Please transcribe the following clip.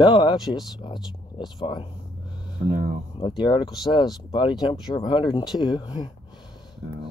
No, actually, it's fine. For now. Like the article says, body temperature of 102. Yeah.